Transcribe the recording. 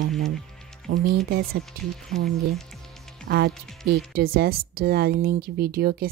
Channel. उम्मीद है सब ठीक होंगे। आज एक ड्रेस डिज़ाइनिंग की वीडियो के।